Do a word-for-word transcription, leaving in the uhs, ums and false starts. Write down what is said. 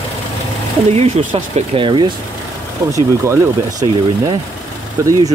And the usual suspect areas, obviously we've got a little bit of sealer in there, but the usual